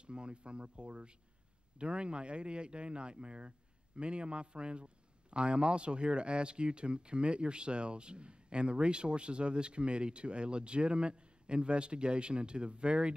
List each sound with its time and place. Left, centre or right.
0.0 s speech: right